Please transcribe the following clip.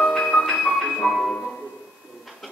(no speech)